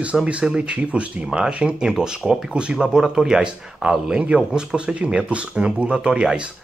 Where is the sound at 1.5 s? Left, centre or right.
Right.